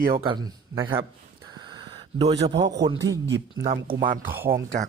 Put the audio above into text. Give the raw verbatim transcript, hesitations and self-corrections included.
ดียวกันนะครับ โดยเฉพาะคนที่หยิบนำกุมารทองจาก